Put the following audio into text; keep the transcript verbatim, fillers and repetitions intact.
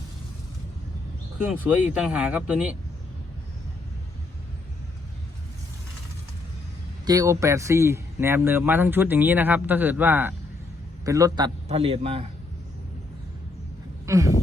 เครื่องสวยอีกต่างหากครับตัวนี้ เจ โอ แปด ซี แหนบเนิบมาทั้งชุดอย่างนี้นะครับ ถ้าเกิดว่า เป็นรถตัดพาเลทมา